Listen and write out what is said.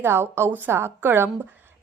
Ausa, Kalamb.